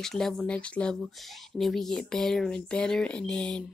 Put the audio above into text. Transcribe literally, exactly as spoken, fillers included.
Next level, next level, and then we get better and better, and then.